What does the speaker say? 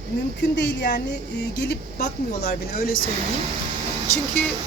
Mümkün değil yani, gelip bakmıyorlar bile, öyle söyleyeyim. Çünkü